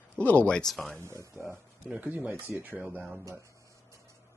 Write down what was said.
A little white's fine, but you know, because you might see it trail down, but.